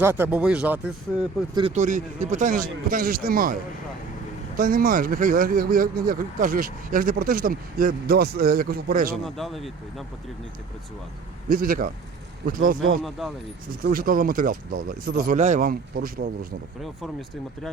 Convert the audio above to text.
Або виїжджати з території, і питання ж немає. Та немає ж, Михайло, я кажу, я ж не про те, що там я до вас якось Ми вам упереджено. надали відповідь, нам потрібно йти працювати. Відповідь яка? Ви Ми вам надали відповідь. Ви ж склали матеріал, складали, да? І це дозволяє вам порушити правила дорожнього руху. При оформленні матеріалів.